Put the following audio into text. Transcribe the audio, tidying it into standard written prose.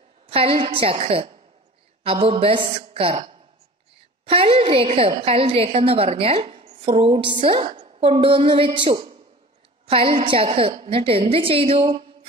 ഫൽ ചഖ് അബ് ബസ് കർ. ഫൽ രഖ്, ഫൽ രഖ് എന്ന് പറഞ്ഞാൽ ഫ്രൂട്ട്സ് കൊണ്ടുവന്ന് വെച്ചു. ഫൽ ചഖ് എന്നിട്ട് എന്ത് ചെയ്തു?